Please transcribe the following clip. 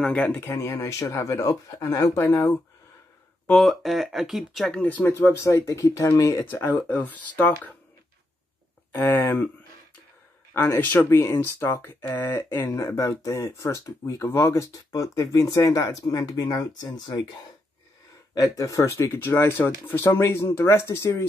On getting to Kenny, and I should have it up and out by now. But I keep checking the Smyths website. They keep telling me it's out of stock. And it should be in stock in about the first week of August. But they've been saying that it's meant to be out since like at the first week of July. So for some reason, the rest of the series